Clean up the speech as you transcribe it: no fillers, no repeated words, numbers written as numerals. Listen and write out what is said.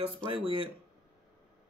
Else to play with.